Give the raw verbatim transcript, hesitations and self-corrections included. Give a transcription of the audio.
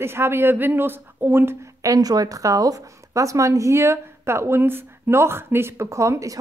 Ich habe hier Windows und Android drauf, was man hier bei uns noch nicht bekommt. Ich